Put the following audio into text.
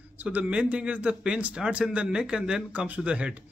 So the main thing is the pain starts in the neck and then comes to the head.